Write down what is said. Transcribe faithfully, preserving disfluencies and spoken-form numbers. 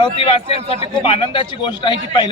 अमरावतीवासियांसाठी खूप आनंदाची गोष्ट आहे की पहिल्या.